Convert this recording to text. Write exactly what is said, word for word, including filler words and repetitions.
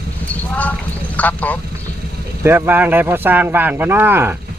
ครับผม เตียบวางได้พอสร้างว่างปะเนาะ